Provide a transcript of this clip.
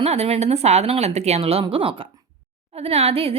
അതിന് വേണ്ടുന്ന സാധനങ്ങൾ എന്തൊക്കെയാണെന്നുള്ളത് നമുക്ക് നോക്കാം. അതിനാദ്യം ഇത്.